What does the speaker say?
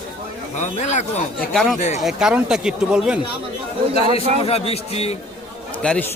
হ্যাঁ, মেলা কম। কারণটা কি একটু বলবেন? গাড়ির সমস্যা, বৃষ্টি। গাড়ির।